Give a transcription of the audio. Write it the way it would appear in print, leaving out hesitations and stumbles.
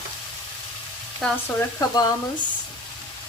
Daha sonra kabağımız.